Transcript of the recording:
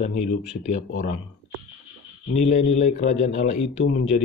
Hidup setiap orang. Nilai-nilai kerajaan Allah itu menjadi